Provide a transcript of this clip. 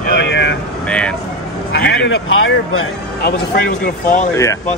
Oh yeah. Man. I had it up higher, but I was afraid it was going to fall and bust.